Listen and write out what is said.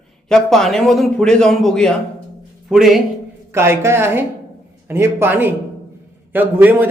ह्या पाण्यामधून पुढे जाऊन बघूया पुढे काय काय आहे आणि हे पाणी या गुहेमध्ये.